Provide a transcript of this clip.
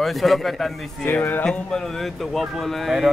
Eso es lo que están diciendo. Si me dan un menudito, voy a poner.